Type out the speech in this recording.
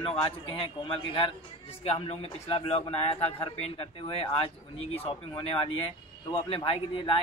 लोग आ चुके हैं कोमल के घर, जिसका हम लोग ने पिछला ब्लॉग बनाया था घर पेंट करते हुए। आज उन्हीं की शॉपिंग होने वाली है, तो वो अपने भाई के लिए लाए।